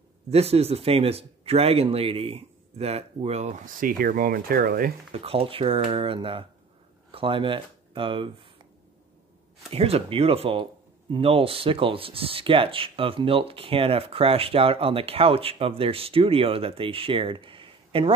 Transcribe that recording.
This is the famous Dragon Lady that we'll see here momentarily. The culture and the climate of... Here's a beautiful Noel Sickles sketch of Milt Caniff crashed out on the couch of their studio that they shared. And